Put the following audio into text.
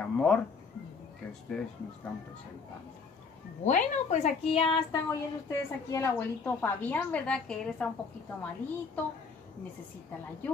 Amor que ustedes me están presentando. Bueno, pues aquí ya están oyendo ustedes aquí al abuelito Fabián, ¿verdad? Que él está un poquito malito, necesita la ayuda.